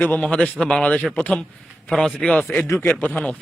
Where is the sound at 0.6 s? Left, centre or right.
Centre.